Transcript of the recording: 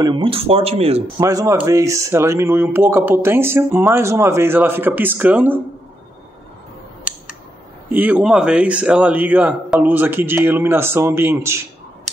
Muito forte mesmo. Mais uma vez ela diminui um pouco a potência. Mais uma vez ela fica piscando. E uma vez ela liga a luz aqui de iluminação ambiente.